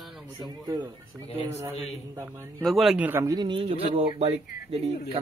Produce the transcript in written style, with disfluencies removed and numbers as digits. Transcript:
Sentul, sentul rasa cinta manis. Enggak, gue lagi ngerekam gini nih, gak bisa gue balik jadi.